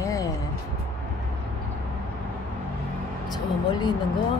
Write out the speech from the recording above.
저 멀리 있는 거.